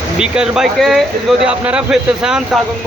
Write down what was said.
বিকাশ ভাইকে যদি আপনারা পেতে চান।